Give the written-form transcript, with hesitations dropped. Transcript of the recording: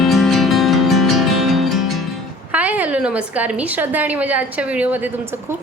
हाय, hello, नमस्कार. मी श्रद्धा आणि माझ्या आजच्या व्हिडिओमध्ये तुमचं खूप